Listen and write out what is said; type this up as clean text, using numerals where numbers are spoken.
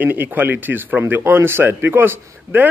inequalities from the onset, because then